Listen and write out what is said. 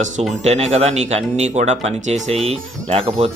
ఉంటేనే కదా నీకు అన్నీ కూడా పనిచేసేయి, లేకపోతే.